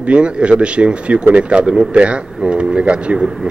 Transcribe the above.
Eu já deixei um fio conectado no terra, no negativo, no